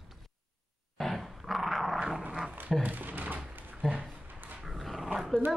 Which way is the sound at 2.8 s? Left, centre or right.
Right.